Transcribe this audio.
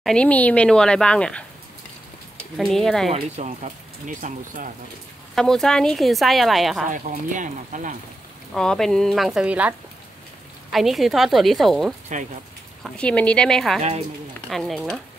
อันนี้มีเมนูอะไรบ้างเนี่ย อันนี้อะไร ถั่วลิสงครับ อันนี้ซามบูซ่าครับ ซามูซ่านี่คือไส้อะไรอะคะ ไส้หอมย่างมันฝรั่งครับ อ๋อ เป็นมังสวิรัติอันนี้คือทอดถั่วลิสง ใช่ครับ ชิมอันนี้ได้ไหมคะ ได้ไม่เป็นไร อันหนึ่งเนาะ